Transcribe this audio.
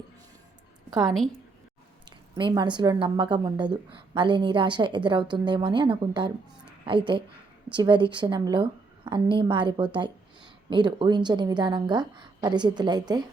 కానీ మీ మనసులో నమ్మకం ఉండదు. మళ్ళీ నిరాశ ఎదురవుతుందేమో అని అనుకుంటారు. అయితే చివరి క్షణంలో అన్నీ మారిపోతాయి. మీరు ఊహించని విధానంగా పరిస్థితులు అయితే.